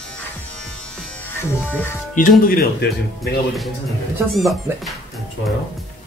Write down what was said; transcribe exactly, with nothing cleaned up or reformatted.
이 정도 길이 어때요 지금? 내가 볼 때 괜찮은데. 괜찮습니다. 네. 네, 좋아요.